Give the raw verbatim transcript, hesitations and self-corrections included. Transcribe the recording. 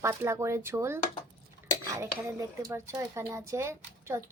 পাতলা করে ঝোল। আর এখানে দেখতে পাচ্ছ এখানে আছে।